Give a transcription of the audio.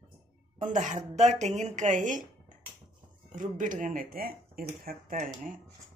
ಒಂದು ಅರ್ಧ ತೆಂಗಿನಕಾಯಿ ರುಬ್ಬಿಟ್ಕೊಂಡೈತೆ, ಇದಕ್ಕೆ ಹಾಕ್ತಾಯಿದ್ದೀನಿ.